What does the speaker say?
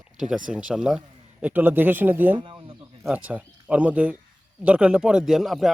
ঠিক আছে ইনশাল্লাহ। একটু দেখে শুনে দিয়েন। আচ্ছা, ওর মধ্যে দরকার হলে পরে দিয়েন আপনি।